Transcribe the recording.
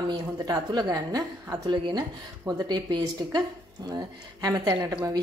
මේ හොඳට අතුල ගන්න. අතුලගෙන හොඳට මේ පේස්ට් එක හැම තැනටම.